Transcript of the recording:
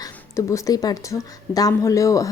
তো বুঝতেই পারছো, দাম হলেও।